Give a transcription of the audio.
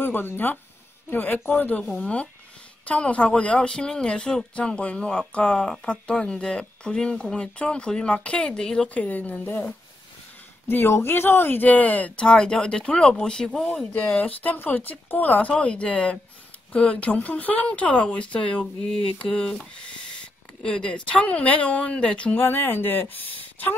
보이거든요. 여기 에콜드 고무 창동 사거리 앞 시민예술극장 골목 아까 봤던 이제 부림공예촌 부림아케이드 이렇게 돼 있는데, 이제 여기서 이제 자 이제 둘러보시고 이제 스탬프를 찍고 나서 이제 그 경품 수령처라고 있어요. 여기 이제 창동 내려오는데 중간에 이제.